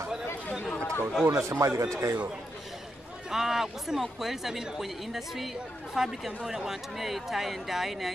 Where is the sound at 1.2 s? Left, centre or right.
Right.